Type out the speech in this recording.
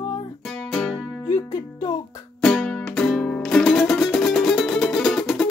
You could dog.